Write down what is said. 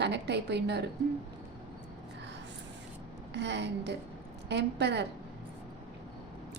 Connect అయిపోయినారు. And emperor.